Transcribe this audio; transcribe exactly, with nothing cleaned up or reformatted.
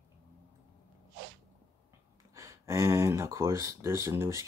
And of course, there's a new